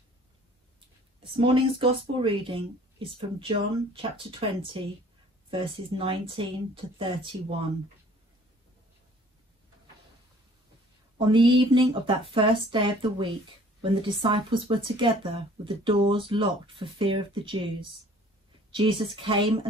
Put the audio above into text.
This morning's Gospel reading is from John chapter 20, verses 19 to 31. On the evening of that first day of the week, when the disciples were together with the doors locked for fear of the Jews, Jesus came and